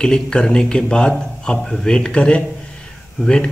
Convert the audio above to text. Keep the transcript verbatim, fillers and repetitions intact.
Click करने के बाद आप वेट करें। वेट।